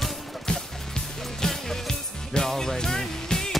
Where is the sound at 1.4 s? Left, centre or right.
Centre.